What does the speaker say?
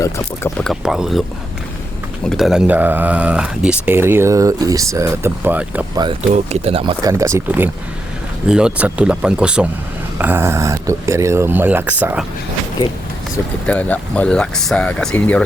Kapal-kapal tu. Kita nangga this area is tempat kapal tu. Kita nak makan kat situ, geng. Lot 180. Ah, tu area Melaksa. Okay. So kita nak melaksa kat sini, dia orang.